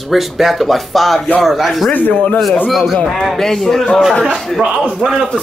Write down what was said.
Rich backed up like 5 yards. I just Rich didn't want none of that smoke, huh? Banging hard. Bro, I was running up the